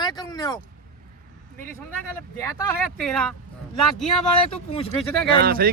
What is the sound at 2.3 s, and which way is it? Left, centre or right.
Speech, centre.